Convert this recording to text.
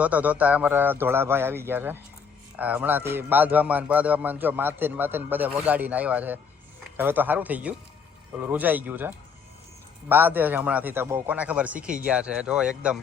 ધોતા ધોતા અમારા ધોળાભાઈ આવી ગયા છે. આ હમણાંથી બાંધવામાં ને બાંધવામાં જો માથે ને માથે ને બધે વગાડીને આવ્યા છે. હવે તો સારું થઈ ગયું, ઓલું રૂજાઈ ગયું છે. બાંધે છે હમણાંથી તો બહુ, કોને ખબર શીખી ગયા છે. જો એકદમ.